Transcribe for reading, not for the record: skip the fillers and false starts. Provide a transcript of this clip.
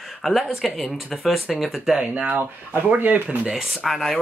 And let us get into the first thing of the day. Now, I've already opened this and I